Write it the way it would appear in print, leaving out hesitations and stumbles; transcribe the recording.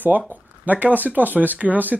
Foco naquelas situações que eu já citei.